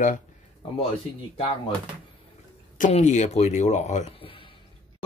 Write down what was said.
啦，咁我哋先至加我中意嘅配料落去。